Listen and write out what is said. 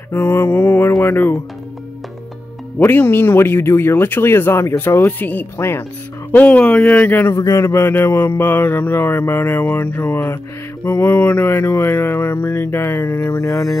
What do I do? What do you mean, what do you do? You're literally a zombie. You're supposed to eat plants. Oh, yeah, I kind of forgot about that one, boss. I'm sorry about that one. So, but what do I do? I'm really tired and everything.